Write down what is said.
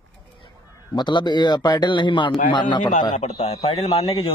मतलब पैडल नहीं मारना पड़ता है। पैडल मारने की।